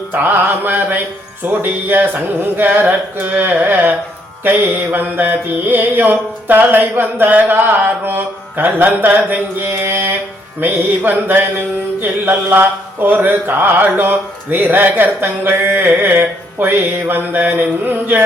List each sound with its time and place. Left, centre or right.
0.1 s mantra: right